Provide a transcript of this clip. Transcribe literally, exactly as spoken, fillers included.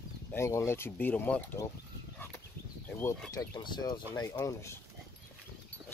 They ain't gonna let you beat them up though. They will protect themselves and their owners.